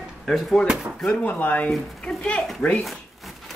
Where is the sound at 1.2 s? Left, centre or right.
Left.